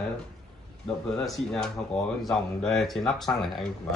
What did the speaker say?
Đấy, động cơ rất là xịn nha, nó có dòng đây trên nắp xăng này anh.